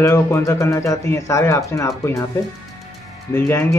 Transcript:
Colour को कौन सा करना चाहते हैं, ये सारे ऑप्शन आपको यहाँ पे मिल जाएंगे।